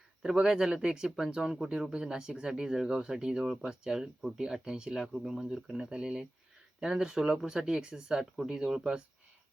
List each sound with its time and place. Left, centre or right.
0.4 s speech: centre
5.5 s speech: centre